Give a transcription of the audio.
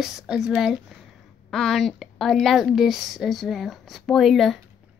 As well, and I like this as well. Spoiler.